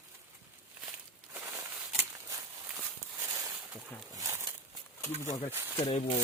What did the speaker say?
Di bu kere bo.